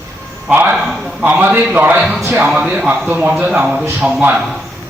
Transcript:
আর আমাদের লড়াই হচ্ছে আমাদের আত্মমর্যাদা, আমাদের সম্মান।